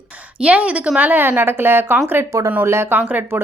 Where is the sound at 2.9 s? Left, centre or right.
Right.